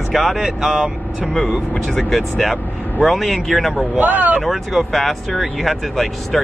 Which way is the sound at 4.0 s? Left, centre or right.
Right.